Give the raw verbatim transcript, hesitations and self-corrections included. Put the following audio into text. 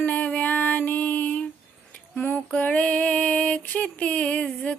नव्याने मोकळे क्षितिज.